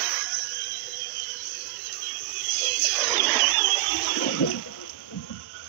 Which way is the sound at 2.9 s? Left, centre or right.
Centre.